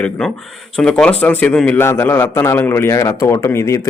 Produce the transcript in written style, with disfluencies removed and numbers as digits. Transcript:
இருக்கணும். ஸோ இந்த கொலஸ்ட்ரால்ஸ் எதுவும் இல்லாதால ரத்த நாளங்கள் வழியாக ரத்த ஓட்டம் இதயத்திற்கு